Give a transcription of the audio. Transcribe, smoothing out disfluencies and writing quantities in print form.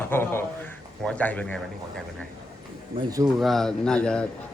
หัวใจเป็นไงวันนี้หัวใจเป็นไง ไม่สู้ก็น่าจะ